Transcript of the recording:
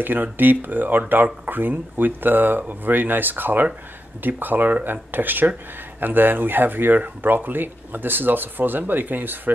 Deep or dark green with a very nice color, deep color and texture. And then we have here broccoli. This is also frozen, but you can use fresh.